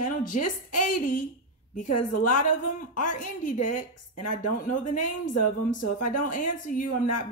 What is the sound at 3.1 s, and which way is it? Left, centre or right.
Speech, left.